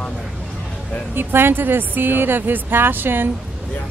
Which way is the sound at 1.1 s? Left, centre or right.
Right.